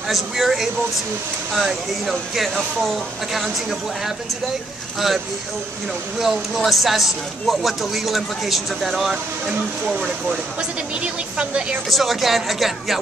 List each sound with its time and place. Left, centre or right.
0.1 s speech: centre
6.1 s speech: centre
11.0 s speech: right
11.9 s speech: centre